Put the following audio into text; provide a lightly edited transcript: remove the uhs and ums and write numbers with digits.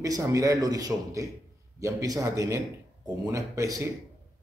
Empiezas a mirar el horizonte, ya empiezas a tener como una especie